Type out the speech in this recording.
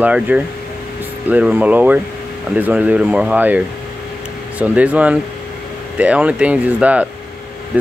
Larger, it's a little bit more lower, and this one is a little bit more higher. So on this one, the only thing is that this